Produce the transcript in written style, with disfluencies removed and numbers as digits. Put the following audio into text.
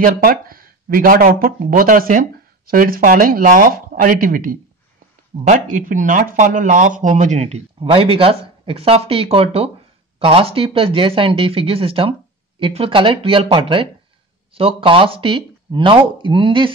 Real part, we got output, both are same. So it is following law of additivity, but it will not follow law of homogeneity. Why? Because x of t equal to cos t plus j sin t, if you give system, it will collect real part, right? So cos t, now in this